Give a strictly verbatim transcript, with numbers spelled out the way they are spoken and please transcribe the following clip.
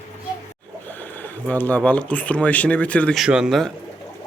Vallahi balık kusturma işini bitirdik şu anda.